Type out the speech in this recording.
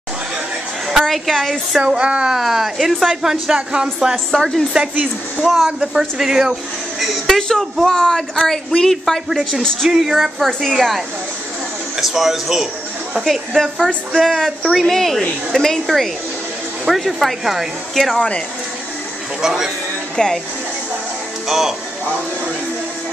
All right, guys, so insidepunch.com/SergeantSexy's blog, the first video, official blog. All right, we need fight predictions. Junior, you're up first. Who you got? As far as who? Okay, the three main. The main three. Where's your fight card? Get on it. Okay. Oh.